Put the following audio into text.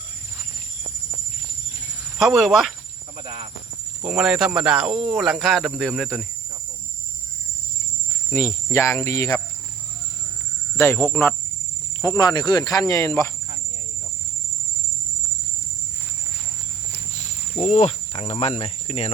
Power วะ ธรรมดา พวงมาลัยธรรมดา โอ้ หลังคาเดิมๆเลยตัวนี้ ครับผม นี่ยางดีครับ ได้หกน็อตหกน็อตนี่คือขั้นใหญ่เห็นบ่ ขั้นใหญ่ครับ โอ้ถังน้ำมันไหมคือเนี่ย